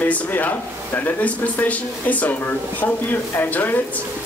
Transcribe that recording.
Mia, then this presentation is over. Hope you enjoyed it.